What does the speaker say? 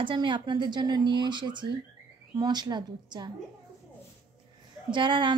আজ আমি আপনাদের জন্য নিয়ে এসেছি মশলা দুধ চা। যারা